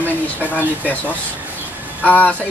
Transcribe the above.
Is 500 pesos. Sa